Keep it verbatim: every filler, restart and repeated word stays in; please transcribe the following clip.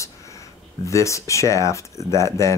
this shaft that then